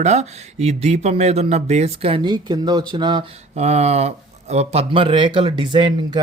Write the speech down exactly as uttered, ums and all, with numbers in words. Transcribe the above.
ఈ దీపం మీద ఉన్న బేస్ కానీ, కింద వచ్చిన ఆ, పద్మ రేఖల డిజైన్.